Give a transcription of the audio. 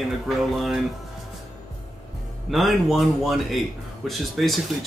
In a Growline 9118, which is basically